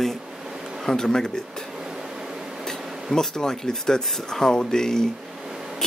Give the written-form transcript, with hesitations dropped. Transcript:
100 megabit. Most likely that's how they